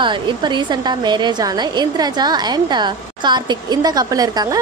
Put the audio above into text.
இப்போ ரீசெண்டாக மேரேஜ் ஆன இந்திரஜா அண்ட் கார்த்திக் இந்த கப்பல் இருக்காங்க.